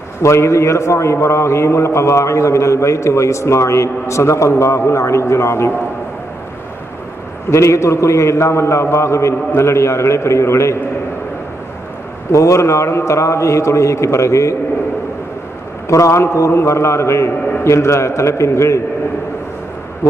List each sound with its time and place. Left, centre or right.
0.2 s a man's voice: left
7.5 s a man's voice: left
12.3 s a man's voice: left
15.9 s a man's voice: left